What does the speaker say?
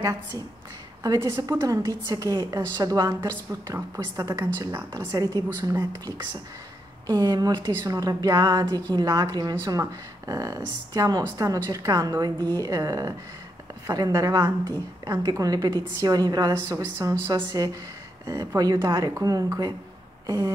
Ragazzi, avete saputo la notizia che Shadowhunters purtroppo è stata cancellata, la serie TV su Netflix, e molti sono arrabbiati, chi in lacrime, insomma, stanno cercando di fare andare avanti anche con le petizioni, però adesso questo non so se può aiutare. Comunque,